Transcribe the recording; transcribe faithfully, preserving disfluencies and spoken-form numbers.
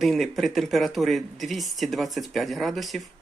При температурі двісті двадцять п'ять градусів.